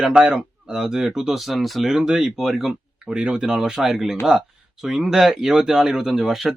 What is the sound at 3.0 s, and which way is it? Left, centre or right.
Speech, right.